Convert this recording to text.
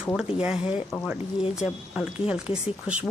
छोड़ दिया है और ये जब हल्की हल्की सी खुशबू।